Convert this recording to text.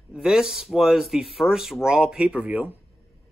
This was the first Raw pay-per-view.